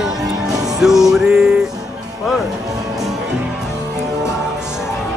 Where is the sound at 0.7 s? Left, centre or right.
Centre.